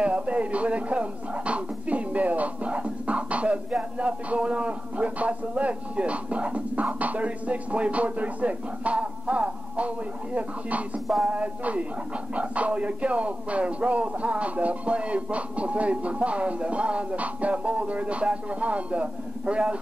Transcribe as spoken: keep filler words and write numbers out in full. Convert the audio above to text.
Baby, when it comes to female, because I got nothing going on with my selection. thirty-six, twenty-four, thirty-six. Ha ha, only if she's five three. So your girlfriend rode Honda, play play with Honda, Honda, got a motor in the back of her Honda. Her